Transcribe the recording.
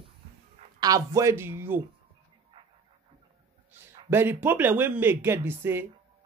Avoid Yul. But the problem wey May get be say.